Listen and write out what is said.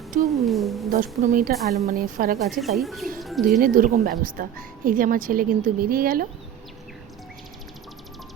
একটু 10-15 মিনিটের মানে ফারাক আছে, তাই দুজনের দুরকম ব্যবস্থা। এই যে আমার ছেলে কিন্তু বেরিয়ে গেল।